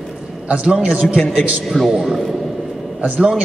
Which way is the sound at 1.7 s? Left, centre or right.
Centre.